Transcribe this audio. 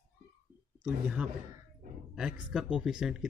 तो यहाँ पे x का कोफिशिएंट।